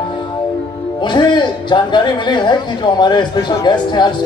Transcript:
मुझे जानकारी मिली है कि जो हमारे स्पेशल गेस्ट हैं आज।